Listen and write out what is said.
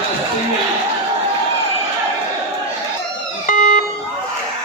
Single.